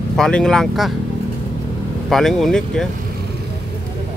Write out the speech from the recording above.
Paling langka, paling unik ya.